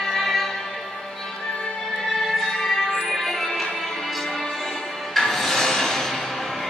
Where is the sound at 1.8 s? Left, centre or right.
Centre.